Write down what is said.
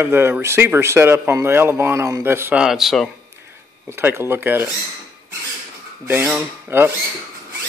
Have the receiver set up on the elevon on this side, so we'll take a look at it. Down, up.